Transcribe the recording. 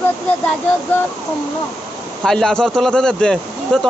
Hailla asór tólate dedde. Te